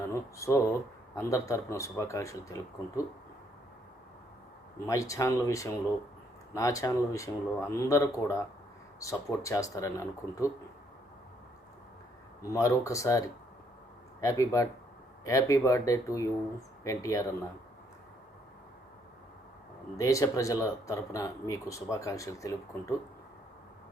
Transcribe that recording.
So అందరి తరపున శుభాకాంక్షలు తెలుపుకుంటూ, my channel విషయంలో, నా ఛానల్ విషయంలో అందరూ కూడా సపోర్ట్ చేస్తారని అనుకుంటూ, మరొకసారి happy birthday to you NTR అన్న. దేశ ప్రజల తరపున మీకు శుభాకాంక్షలు తెలుపుకుంటూ.